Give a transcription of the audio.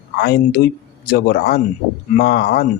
আইন দুই জবর আন, মা আন।